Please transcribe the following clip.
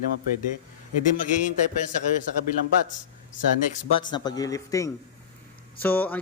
Naman pwede. Eh di maghihintay pa yan sa kabilang batch, sa next batch na pag-lifting. So, ang